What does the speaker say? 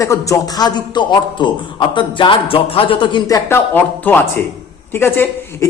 দেখো যথাযুক্ত অর্থ, অর্থাৎ যার যথাযথ কিন্তু একটা অর্থ আছে, ঠিক আছে। এই।